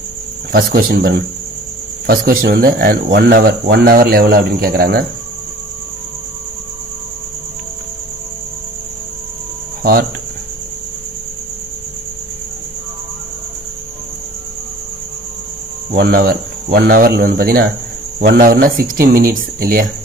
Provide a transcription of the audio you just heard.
First question பாருங்க. First question வந்து and 1 hour, 1 ஹவர்ல எவ்வளோ அப்படின்னு கேட்குறாங்க. Heart 1 hour, 1 ஹவரில் வந்து பார்த்தீங்கன்னா 1 ஹவர்னா 60 மினிட்ஸ் இல்லையா?